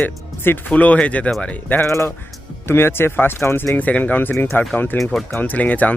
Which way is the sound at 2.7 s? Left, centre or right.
Left.